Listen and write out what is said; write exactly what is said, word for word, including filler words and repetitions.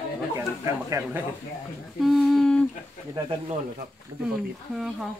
มาแกงแกงมาแกงเลย อืม มีแต่ต้นโน่นเหรอครับมันจะบ่ติด เออค่ะ